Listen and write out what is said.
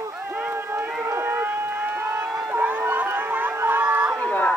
次は。